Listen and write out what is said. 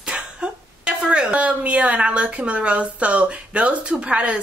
Yeah, for real. I love Mielle and I love Camille Rose. So those two products